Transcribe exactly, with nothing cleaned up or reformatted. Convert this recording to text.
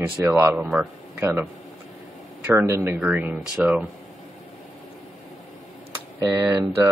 You can see a lot of them are kind of turned into green. So, and uh,